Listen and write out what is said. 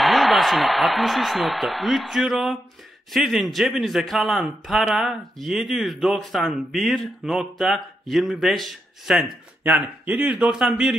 Yıl başına 63.3 euro. Sizin cebinize kalan para 791.25 cent. Yani 791.